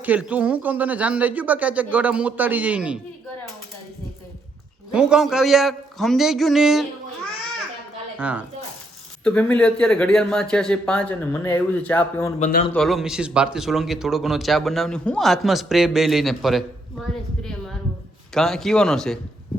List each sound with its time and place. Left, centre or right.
0.0 s a man's voice: centre
4.9 s a man's voice: centre
8.2 s a man's voice: centre
12.4 s a man's voice: left
12.7 s a man's voice: centre
18.3 s a man's voice: centre